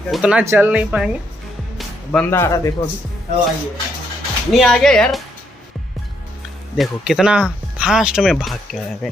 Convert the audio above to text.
उतना चल नहीं पाएंगे। बंदा आ रहा देखो अभी, नहीं आ गया यार। देखो कितना फास्ट में भाग के आया।